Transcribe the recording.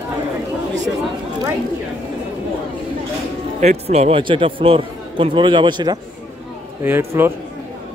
8th floor. ও আচ্ছা, এটা floor, কোন ফ্লোরে যাবো সেটা? এই 8 ফ্লোর।